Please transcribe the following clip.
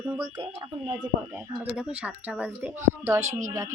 এখন বলতে এখন বাজে কটা? এখন বাজে দেখো 7টা বাজতে 10 মিনিট বাকি।